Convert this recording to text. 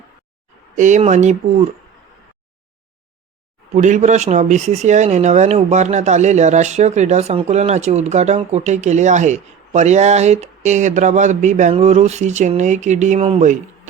ए मणिपूर. पुढील प्रश्न, BCCIने नव्याने उभारण्यात आलेल्या राष्ट्रीय क्रीडा संकुलनाचे उद्घाटन कोठे केले आहे? पर्याय आहेत ए हैदराबाद, बी बेंगळुरू, सी चेन्नई की डी मुंबई.